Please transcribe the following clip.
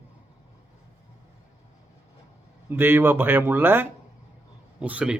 ദൈവഭയമുള്ള മുസ്ലിം.